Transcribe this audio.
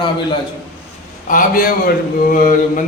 આવેલા છે. આ બે.